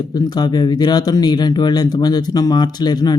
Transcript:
చెప్తుంది కావ్య. విధిరాతను నీలాంటి వాళ్ళు ఎంతమంది వచ్చినా మార్చలేరు.